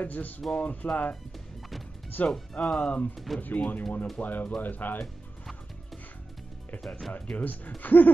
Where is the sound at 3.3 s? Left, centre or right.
Left.